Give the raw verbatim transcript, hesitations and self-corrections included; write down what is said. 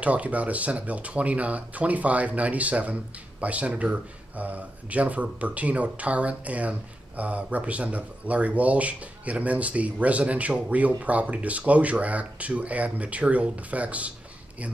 Talked about is Senate Bill twenty-nine, twenty-five ninety-seven by Senator uh, Jennifer Bertino Tarrant and uh, Representative Larry Walsh. It amends the Residential Real Property Disclosure Act to add material defects in